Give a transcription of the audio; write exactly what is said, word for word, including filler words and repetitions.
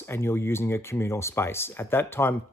and you're using a communal space. At that time,